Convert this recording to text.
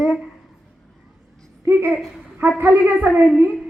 ठीक आहे, हात खाली घ्या सगळ्यांनी.